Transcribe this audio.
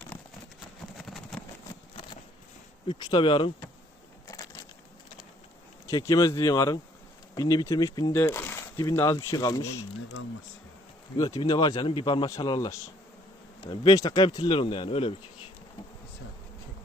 Üç çıta bir arın. Kek yemez dediğin arın. Birini bitirmiş, birinde dibinde az bir şey kalmış. Oğlum ne kalması ya. Yok, dibinde var canım, bir parmak çalarlar. Yani 5 dakika bitirirler onu yani, öyle bir kek. Bir saatlik kek.